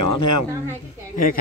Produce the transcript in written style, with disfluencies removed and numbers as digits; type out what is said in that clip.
Nhỏ thấy không?